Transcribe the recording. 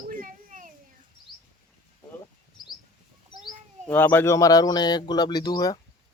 તો આ બાજુ અમારા અરુણે એક ગુલાબ લીધું છે.